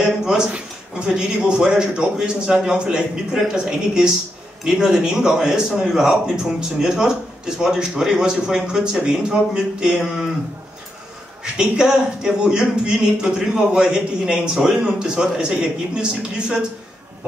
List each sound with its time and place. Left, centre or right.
0.0 s a man's voice: centre
11.5 s a man's voice: centre